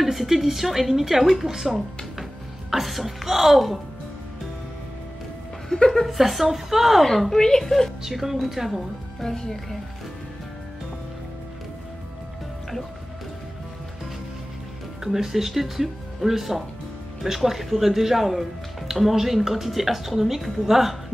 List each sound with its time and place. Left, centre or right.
0.0 s speech: centre
2.7 s a woman's voice: centre
5.7 s speech: centre
6.0 s speech: centre
7.3 s a woman's voice: centre
7.6 s speech: centre
8.0 s speech: centre
9.2 s speech: centre
15.0 s speech: centre